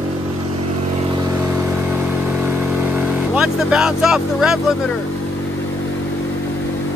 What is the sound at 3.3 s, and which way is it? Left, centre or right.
Speech, centre.